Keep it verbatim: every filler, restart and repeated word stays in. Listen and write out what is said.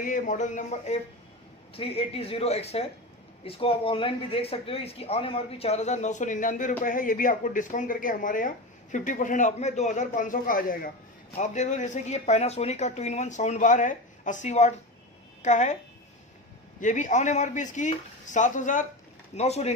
ये model number F three eighty zero X है। इसको आप ऑनलाइन भी देख सकते हो। इसकी on M R P चार हज़ार नौ सौ निन्यानवे रुपये है। ये भी आपको डिस्काउंट करके हमारे यहाँ fifty percent of में दो हज़ार पाँच सौ का आ जाएगा। आप देख लो जैसे कि ये पैनासोनिक का two in one sound bar है, अस्सी वाट का है। ये भी on M R P इसकी सात हज़ार नौ सौ।